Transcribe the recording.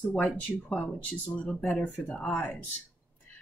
The white Juhua, which is a little better for the eyes.